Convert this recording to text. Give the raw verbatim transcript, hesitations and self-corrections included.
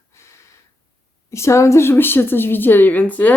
I chciałabym też, żebyście coś widzieli, więc ja.